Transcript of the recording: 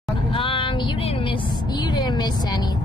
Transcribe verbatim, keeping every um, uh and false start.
Um, you didn't miss, you didn't miss anything.